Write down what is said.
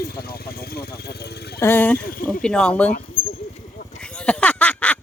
ขนมขนมเนาะทางพ่อ เออพี่น้องเบิ่ง